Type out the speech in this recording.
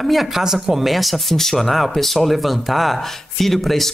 A minha casa começa a funcionar, o pessoal levantar, filho para a escola.